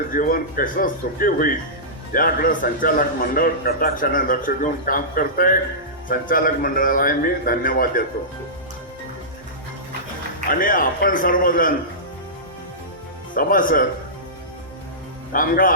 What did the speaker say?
जीवन कसं सुखी होईल याकडे संचालक मंडळ कटाक्षाने लक्ष देऊन काम करतंय. संचालक मंडळाला मी धन्यवाद देतो. आणि आपण सर्वजण सभासद, कामगार.